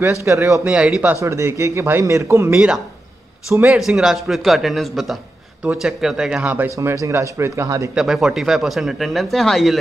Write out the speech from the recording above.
Request कर रहे हो अपनी आईडी पासवर्ड दे के कि भाई मेरे को मेरा सुमेर सिंह राजपुरोहित का अटेंडेंस बता, तो वो चेक करता है कि हाँ भाई सुमेर सिंह राजपुरोहित का, हाँ देखता है भाई 45% अटेंडेंस है, हाँ ये ले।